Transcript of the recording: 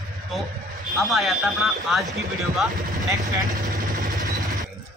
तो अब आ जाता है अपना आज की वीडियो का नेक्स्ट एंड।